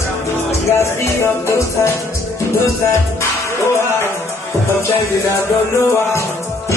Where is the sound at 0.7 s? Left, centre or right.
Left.